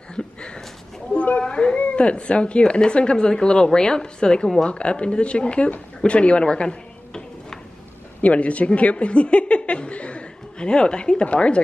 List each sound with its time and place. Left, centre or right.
0.2 s a sound: left
1.1 s cat: left
1.5 s speech: left
8.2 s a woman's voice: left